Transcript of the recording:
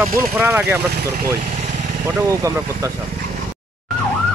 ভুল করার আগে আমরা সতর্ক হই, ওটাও আমরা প্রত্যাশা।